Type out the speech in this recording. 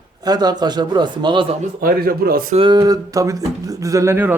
Evet arkadaşlar, burası mağazamız. Ayrıca burası tabi düzenleniyor.